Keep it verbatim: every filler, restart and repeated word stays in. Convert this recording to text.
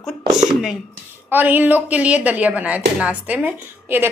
कुछ नहीं। और इन लोग के लिए दलिया बनाए थे नाश्ते में। ये देखो।